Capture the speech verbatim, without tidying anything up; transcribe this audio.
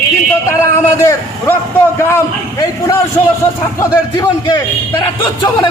কিন্তু তারা আমাদের রক্ত, ঘাম, এই পনেরো ষোলোশো ছাত্রদের জীবনকে তারা তুচ্ছ মনে।